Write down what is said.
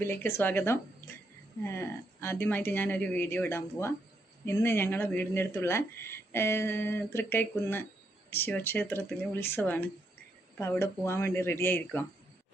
ലേക്ക് സ്വാഗതം. ആദ്യമായിട്ട് ഞാനൊരു വീഡിയോ ഇടാൻ പോവാം. ഇന്ന് ഞങ്ങളെ വീടിന്റെ അടുത്തുള്ള തൃക്കൈക്കുന്ന് ശിവക്ഷേത്രത്തിലെ ഉത്സവമാണ്. അപ്പോൾ അവിടെ പോകാൻ വേണ്ടി റെഡിയായിരിക്കുക.